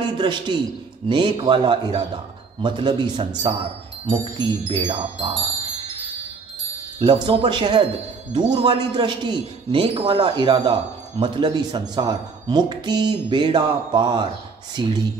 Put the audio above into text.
दृष्टि, नेक वाला इरादा, मतलबी संसार, मुक्ति बेड़ा पार। लफ्जों पर शहद, दूर वाली दृष्टि, नेक वाला इरादा, मतलबी संसार, मुक्ति बेड़ा पार। सीढ़ी।